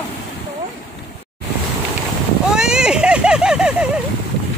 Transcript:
Ôi.